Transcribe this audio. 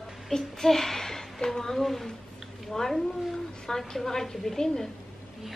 Bitti. Devamı var mı? Sanki var gibi, değil mi?